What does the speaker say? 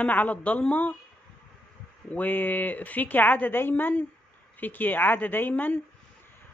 على الضلمة، وفيكي عادة دايما، فيكي عادة دايما.